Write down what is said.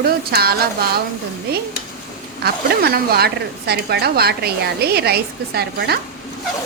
చాలా బాగుంటుంది. అప్పుడు మనం వాటర్ సరిపడా వాటర్ వేయాలి, రైస్కు సరిపడా.